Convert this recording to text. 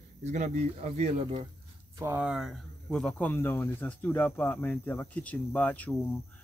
It's gonna be available for whoever come down. It's a studio apartment. You have a kitchen, bathroom.